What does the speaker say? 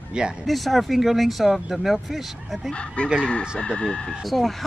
Yeah. These are fingerlings of the milkfish, I think. Fingerlings of the milkfish. So